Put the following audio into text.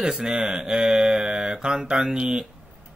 ですね、簡単に。